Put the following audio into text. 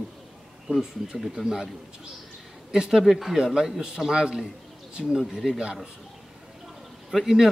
पुरुष हुन्छ, भित्र नारी हुन्छ। यस्ता व्यक्तिहरूलाई यो समाजले चिन्न धेरै गाह्रो छ र यिनीहरू।